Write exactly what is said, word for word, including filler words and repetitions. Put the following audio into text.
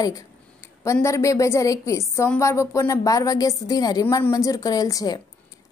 તારીખ પંદર બે બે હજાર એકવીસ સોમવાર બપોરના બાર વાગ્યા સુધીના રિમાન્ડ મંજૂર કરેલ છે.